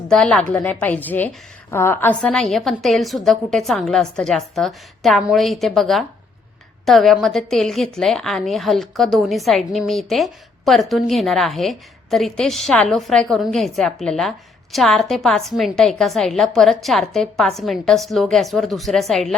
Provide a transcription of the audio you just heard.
लागलं नाही पाहिजे असं नाहीये, पण तेल सुद्धा कुठे चांगलं असतं जास्त. त्यामुळे इथे बघा, तव्यामध्ये तेल घेतलंय आणि हलकं दोन्ही साईडनी मी इथे परतून घेणार आहे. तर इथे शॅलो फ्राय करून घ्यायचंय आपल्याला 4 ते 5 मिनिटं एका साईडला, परत 4 ते 5 मिनिटं स्लो गॅसवर दुसऱ्या साईडला.